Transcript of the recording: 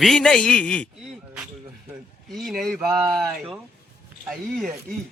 વી નહીં, ઈ ઈ. ઈ નહીં ભાઈ, આ ઈ હે ઈ.